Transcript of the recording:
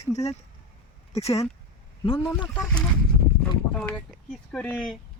দেখছেন? না না না, তার একটা কিস করি।